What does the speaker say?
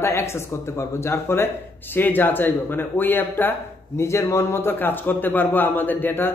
Access করতে পারবো, যার ফলে সে যা চাইবে মানে ওই অ্যাপটা নিজের মন মতো কাজ করতে পারবো, আমাদের ডেটা।